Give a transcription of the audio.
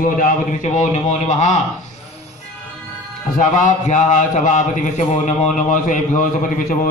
दापतिभ्यो नमो नमः। सभाभ्यः सभापतिभ्यो नमो नमः। स्वेभ्यो सपतिभ्यो।